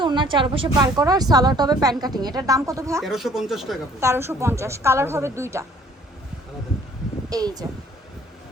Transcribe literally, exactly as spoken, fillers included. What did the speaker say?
ওনার চারপাশে পার করা আর সালোয়ারটা হবে প্যান কাটিং। এটার দাম কত ভাইয়া? তেরোশো পঞ্চাশ টাকা। তেরোশো পঞ্চাশ। কালার হবে দুইটা। এই যে।